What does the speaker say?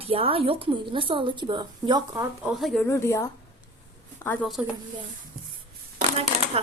Ya yok muydu? Nasıl aldı ki bu? Yok abi, olsa görünürdü ya. Abi olsa görünürdü yani. Derken.